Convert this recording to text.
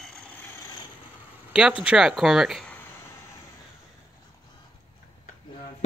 Get off the track, Cormac.